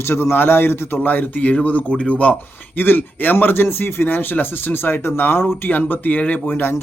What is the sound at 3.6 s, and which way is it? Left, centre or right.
A man's voice, left.